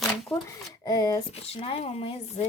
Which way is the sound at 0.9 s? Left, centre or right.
Left.